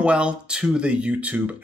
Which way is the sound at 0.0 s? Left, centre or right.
Centre.